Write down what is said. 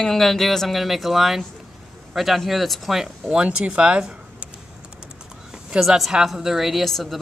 Thing I'm going to do is I'm going to make a line right down here that's 0.125, because that's half of the radius of the